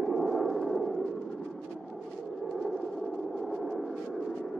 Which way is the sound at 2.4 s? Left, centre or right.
Centre.